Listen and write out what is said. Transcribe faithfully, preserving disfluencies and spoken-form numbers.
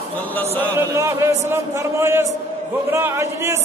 صلی اللہ علیہ وسلم فرمایس گوبرا اجلس۔